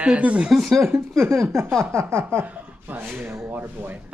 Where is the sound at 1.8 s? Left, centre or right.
Right.